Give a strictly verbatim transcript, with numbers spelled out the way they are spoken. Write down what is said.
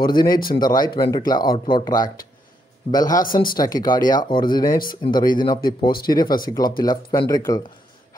Originates in the right ventricular outflow tract. Belhassen tachycardia originates in the region of the posterior fascicle of the left ventricle.